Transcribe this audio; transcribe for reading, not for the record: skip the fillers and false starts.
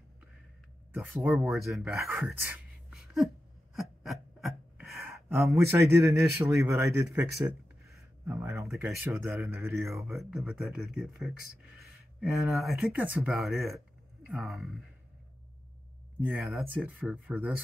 The floorboard's in backwards, which I did initially, but I did fix it. I don't think I showed that in the video, but that did get fixed. And I think that's about it. Yeah, that's it for this.